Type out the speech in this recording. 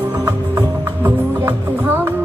मूरत हम।